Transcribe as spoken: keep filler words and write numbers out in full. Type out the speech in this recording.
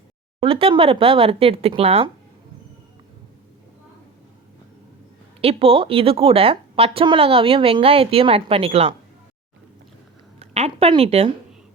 உளுத்தம்பருப்பை வறுத்து எடுத்துக்கலாம். இப்போது இது கூட பச்சை மிளகாவையும் வெங்காயத்தையும் ஆட் பண்ணிக்கலாம். ஆட் பண்ணிவிட்டு.